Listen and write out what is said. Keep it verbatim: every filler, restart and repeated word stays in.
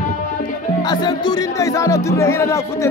A ceinture ndeysaan a tourner ina.